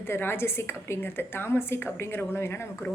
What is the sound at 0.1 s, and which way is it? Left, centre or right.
A woman's voice, left.